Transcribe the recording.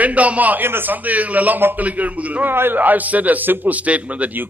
வேண்டாமா என்ற சந்தேகங்கள் எல்லாம் மக்களுக்கு எழும்புகிறது. No, I've said a simple statement that you